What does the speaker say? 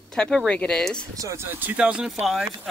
Type of rig it is. So it's a 2005.